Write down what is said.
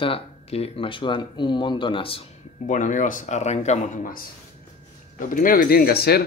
Que me ayudan un montonazo. Bueno amigos, arrancamos nomás. Lo primero que tienen que hacer